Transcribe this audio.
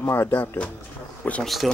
My adapter, which I'm still